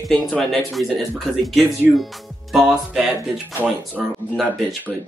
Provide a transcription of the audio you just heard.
Thing to my next reason is because it gives you boss bad bitch points, or not bitch, but